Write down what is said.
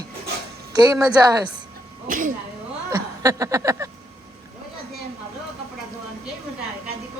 કેવી મજા આવે? બહુ મજા આવે હો. રોજ ધ્યાનમાં જો કપડાં ધોવાની કેવી મજા આવે. કાદી.